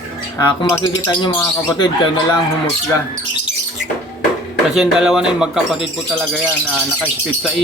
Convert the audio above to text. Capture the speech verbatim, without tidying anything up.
Ah, kung makikita nyo mga kapatid, kayo na lang humusga. Kasi yung dalawa na yung magkapatid po talaga yan. Ah, naka-split sa